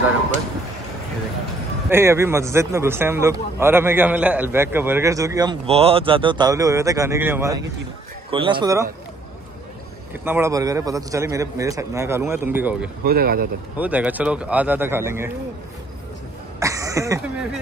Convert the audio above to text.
Number. नहीं, अभी मस्जिद में घुसे हम लोग और हमें क्या मिला, अलबैक का बर्गर, जो कि हम बहुत ज़्यादा उतावले हुए थे खाने के लिए। हमारे खोलना इसको ज़रा, कितना बड़ा बर्गर है पता तो चले। मेरे मैं खा लूँगा, तुम भी खाओगे? हो जाएगा आधा आधा। हो जाएगा, चलो आधा आधा खा लेंगे।